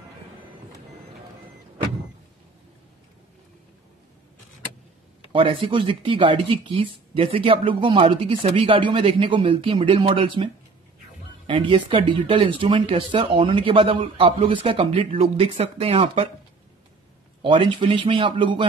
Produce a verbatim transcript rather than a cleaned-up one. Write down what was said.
और ऐसी कुछ दिखती है गाड़ी की कीज, जैसे कि आप लोगों को मारुति की सभी गाड़ियों में देखने को मिलती है मिडिल मॉडल्स में। एंड ये इसका digital instrument cluster on होने के बाद आप लोग इसका कंप्लीट लुक देख सकते हैं। यहाँ पर ऑरेंज फिनिश में ही आप लोगों को।